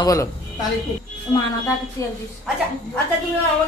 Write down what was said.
বলো। আচ্ছা আচ্ছা, তুমি।